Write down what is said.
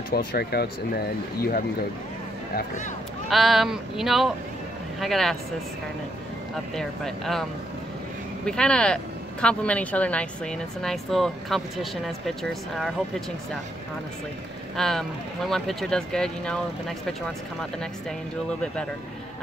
12 strikeouts, and then you have him go after? You know, I gotta ask this kind of up there, but we kind of complement each other nicely, and it's a nice little competition as pitchers, our whole pitching staff, honestly. When one pitcher does good, you know, the next pitcher wants to come out the next day and do a little bit better.